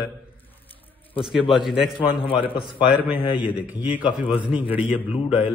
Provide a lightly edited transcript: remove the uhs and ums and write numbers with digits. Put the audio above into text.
उसके बाद जी next one हमारे पास फायर में है। ये देखें, ये काफ़ी वजनी घड़ी है, ब्लू डायल।